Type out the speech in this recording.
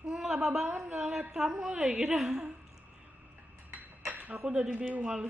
Lama banget nggak ngeliat kamu kayak gitu. Aku jadi bingung harus.